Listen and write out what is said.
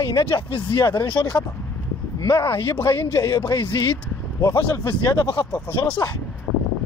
نجح في الزيادة لأن شغلي خطأ. معه يبغى ينجح، يبغى يزيد وفشل في الزيادة فخفف، فشغله صح.